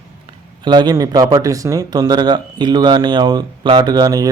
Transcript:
అలాగే మీ ప్రాపర్టీస్ని తొందరగా ఇల్లు కానీ ప్లాట్ కానీ.